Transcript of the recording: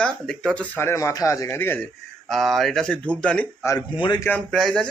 দেখতে পাচ্ছ ষাঁড়ের মাথা আছে এখানে, ঠিক আছে। আর এটা সেই ধূপদানি। আর ঘুমরের কিরম প্রাইস আছে?